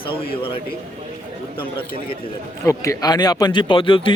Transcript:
साहू ही variety उत्तम प्रतीने घेतली जाते. ओके, आणि आपण जी पावती होती.